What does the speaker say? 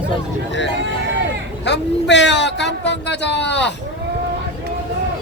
예. 형배야 깜빵 가자.